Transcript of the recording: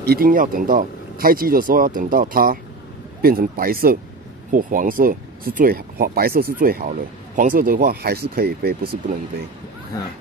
一定要等到开机的时候，要等到它变成白色或黄色是最好，白色是最好的，黄色的话还是可以飞，不是不能飞。